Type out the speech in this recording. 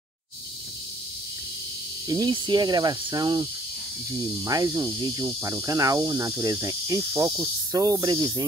Iniciei a gravação de mais um vídeo para o canal Natureza em Foco Sobrevivência.